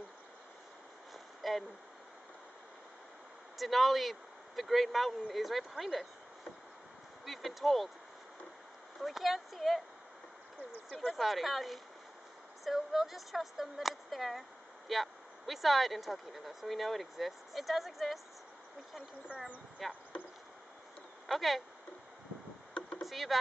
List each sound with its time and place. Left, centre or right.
1.1 s a sound: centre
3.5 s speech: centre
7.2 s speech: centre
9.0 s speech: centre
10.9 s speech: centre
19.8 s speech: centre
21.3 s speech: centre
22.8 s a sound: left
23.0 s speech: centre